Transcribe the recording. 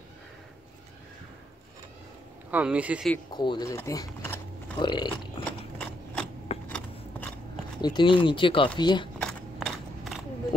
हम इसे खोल लेते हैं। इतनी नीचे काफ़ी है।